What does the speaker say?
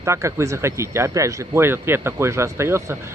Так, как вы захотите. Опять же, мой ответ такой же остается.